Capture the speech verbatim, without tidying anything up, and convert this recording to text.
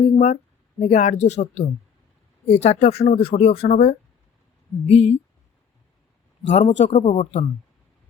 মার্গ নাকি আর্য সত্য? এই চারটে অপশানের মধ্যে সঠিক অপশান হবে বি, ধর্মচক্র প্রবর্তন।